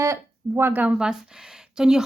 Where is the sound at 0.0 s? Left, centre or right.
Right.